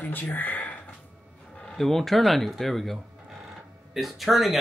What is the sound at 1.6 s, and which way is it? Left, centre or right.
Speech, centre.